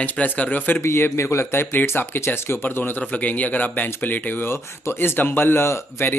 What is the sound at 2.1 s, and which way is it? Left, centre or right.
Speech, left.